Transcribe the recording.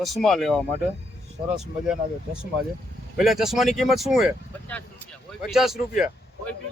ચશ્મા લેવા માટે સરસ મજાના જે ચશ્મા છે. પેલા ચશ્માની કિંમત શું છે? 50 રૂપિયા. 50 રૂપિયા.